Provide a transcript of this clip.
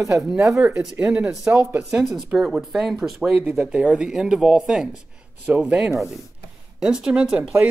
Hath never its end in itself, but sense and spirit would fain persuade thee that they are the end of all things. So vain are thee. Instruments and